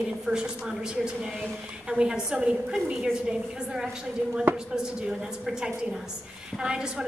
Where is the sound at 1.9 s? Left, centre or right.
Centre.